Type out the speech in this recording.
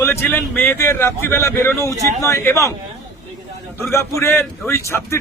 বলেছিলেন মেয়েদের রাত্রিবেলা বেরোনো উচিত নয় এবং দুর্গাপুরের ওই ছাত্রী।